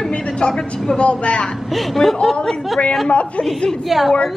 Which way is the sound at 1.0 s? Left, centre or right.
Left.